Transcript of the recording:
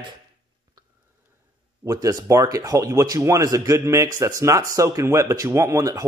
With this bark, what you want is a good mix that's not soaking wet, but you want one that